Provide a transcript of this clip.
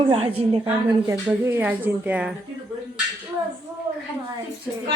आजींच्या काय म्हणतात बघ आजीन त्या.